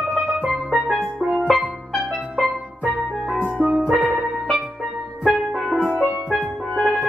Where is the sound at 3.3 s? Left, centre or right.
Right.